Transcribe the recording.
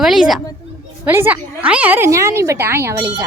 વળી જા, વળી જા અહીંયા. અરે ન્યા નહીં બેટા, અહીંયા વળી જા.